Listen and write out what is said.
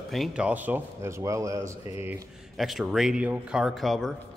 Paint also, as well as a extra radio, car cover.